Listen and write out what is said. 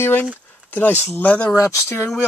Steering, the nice leather-wrapped steering wheel.